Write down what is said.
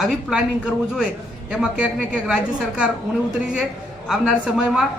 આવી પ્લાનિંગ કરવું જોઈએ. એમાં ક્યાંક ને ક્યાંક રાજ્ય સરકાર ઊણી ઉતરી છે. આવનાર સમયમાં.